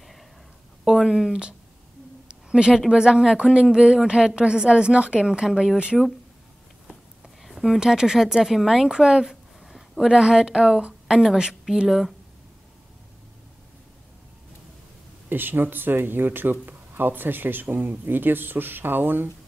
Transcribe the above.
Und mich halt über Sachen erkundigen will und halt, was es alles noch geben kann bei YouTube. Momentan schaue ich halt sehr viel Minecraft oder halt auch andere Spiele. Ich nutze YouTube hauptsächlich, um Videos zu schauen.